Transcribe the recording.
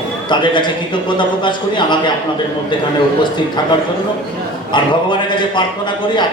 তাদের কাছে কৃতজ্ঞতা প্রকাশ করি আমাকে আপনাদের মধ্যেখানে উপস্থিত থাকার জন্য। আর ভগবানের কাছে প্রার্থনা করি।